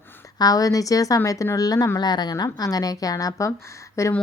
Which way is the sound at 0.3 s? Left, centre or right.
Left.